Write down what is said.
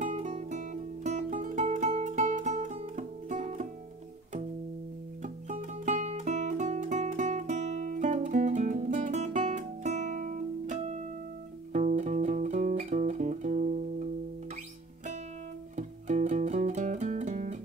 (no speech)